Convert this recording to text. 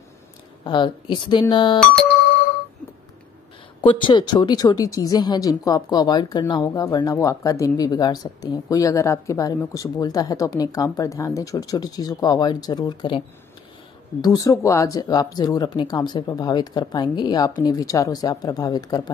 इस दिन कुछ छोटी छोटी चीज़ें हैं जिनको आपको अवॉइड करना होगा, वरना वो आपका दिन भी बिगाड़ सकती हैं। कोई अगर आपके बारे में कुछ बोलता है तो अपने काम पर ध्यान दें, छोटी छोटी चीज़ों को अवॉइड ज़रूर करें। दूसरों को आज आप ज़रूर अपने काम से प्रभावित कर पाएंगे या अपने विचारों से आप प्रभावित कर पाएंगे।